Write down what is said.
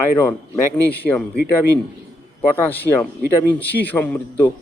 Iron, magnesium, vitamin, potassium, vitamin C সমৃদ্ধ।